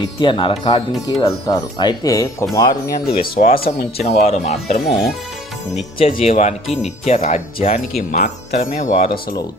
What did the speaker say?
నిత్య నరకాగ్నికి వెళ్తారు. అయితే కుమారుని యందు విశ్వాసం ఉంచిన వారు మాత్రము నిత్య జీవానికి, నిత్య రాజ్యానికి మాత్రమే వారసులు.